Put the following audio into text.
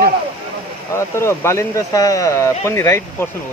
तर बालेन्द्र शाह पनि right person हो।